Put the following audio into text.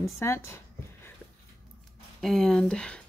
Scent. And